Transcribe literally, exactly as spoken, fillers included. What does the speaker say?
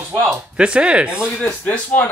As well. This is. And look at this. This one,